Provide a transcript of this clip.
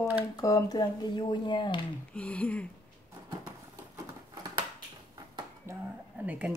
Ăn cơm tôi ăn cho vui nha. Đó, cái này canh.